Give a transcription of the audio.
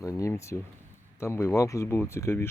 На німців. Там би і вам щось було цікавіше.